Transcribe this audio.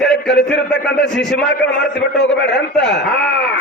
ಕಲಿಸಿರ್ತಕ್ಕಂಥ ಶಿಶು ಮಕ್ಕಳ ಮರೆತು ಬಿಟ್ಟು ಹೋಗಬೇಡ ಅಂತ.